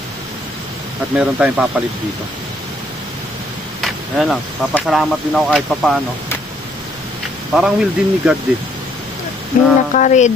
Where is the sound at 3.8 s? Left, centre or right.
Centre.